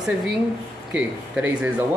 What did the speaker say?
Você vir, o quê? 3 vezes ao